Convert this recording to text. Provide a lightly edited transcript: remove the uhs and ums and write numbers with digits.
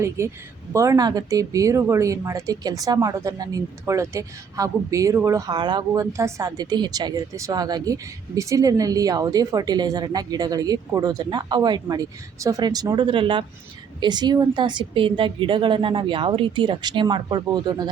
Burn ಆಗುತ್ತೆ, ಬೇರುಗಳು ಏನು ಮಾಡುತ್ತೆ, ಕೆಲಸ ಮಾಡೋದನ್ನು ನಿಂತ್ಕೊಳ್ಳುತ್ತೆ ಹಾಗೂ ಬೇರುಗಳು ಹಾಳಾಗುವಂಥ ಸಾಧ್ಯತೆ ಹೆಚ್ಚಾಗಿರುತ್ತೆ. ಸೊ ಹಾಗಾಗಿ ಬಿಸಿಲಿನಲ್ಲಿ ಯಾವುದೇ ಫರ್ಟಿಲೈಸರನ್ನು ಗಿಡಗಳಿಗೆ ಕೊಡೋದನ್ನು ಅವಾಯ್ಡ್ ಮಾಡಿ. ಸೊ ಫ್ರೆಂಡ್ಸ್, ನೋಡಿದ್ರಲ್ಲ, ಎಸೆಯುವಂಥ ಸಿಪ್ಪೆಯಿಂದ ಗಿಡಗಳನ್ನು ನಾವು ಯಾವ ರೀತಿ ರಕ್ಷಣೆ ಮಾಡ್ಕೊಳ್ಬೋದು ಅನ್ನೋದನ್ನು.